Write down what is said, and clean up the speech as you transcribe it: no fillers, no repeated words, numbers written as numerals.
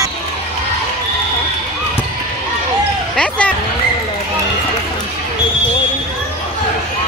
That's it.